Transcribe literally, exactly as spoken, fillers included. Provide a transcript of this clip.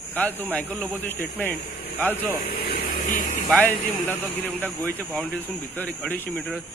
काल तो Michael लोबोचो statement कालचो की ती बायल जी म्हणटा तो कितें म्हणटा, गोंयच्या बाउंड्रीसून भितर एक अडेचशे मिटर.